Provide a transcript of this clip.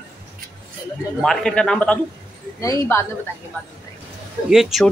Market का नाम बता दूं? नहीं, बाद में बताएंगे, बाद में बताएंगे। ये छोटी।